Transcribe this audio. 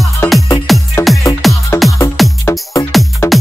(no speech)